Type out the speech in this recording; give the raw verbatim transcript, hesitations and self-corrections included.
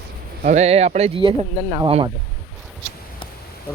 હવે આપણે જઈએ છીએ અંદર નાહવા માટે.